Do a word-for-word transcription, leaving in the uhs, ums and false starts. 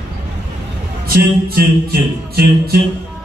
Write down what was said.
Chi chi chi chi chi.